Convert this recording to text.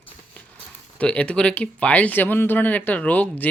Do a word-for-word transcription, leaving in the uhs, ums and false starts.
তো এতে করে কি পাইলস এমন ধরনের একটা রোগ যে।